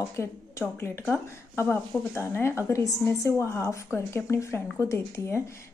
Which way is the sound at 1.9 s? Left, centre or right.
Left.